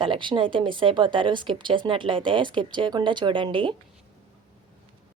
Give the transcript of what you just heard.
Collection అయితే miss అయిపోతారు skip చేసినట్లయితే. స్కిప్ చేయకుండా చూడండి.